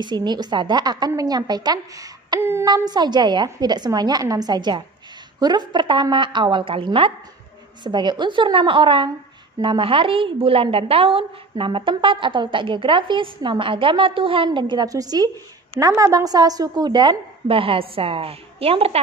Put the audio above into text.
Di sini Ustazah akan menyampaikan 6 saja ya, tidak semuanya 6 saja. Huruf pertama awal kalimat sebagai unsur nama orang, nama hari, bulan, dan tahun, nama tempat atau letak geografis, nama agama Tuhan dan kitab suci, nama bangsa, suku, dan bahasa. Yang pertama.